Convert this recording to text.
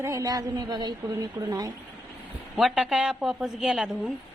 राहिले अजूनही बघा, इकडून इकडून आहे. वाटा काय आपोआपच गेला धुवून.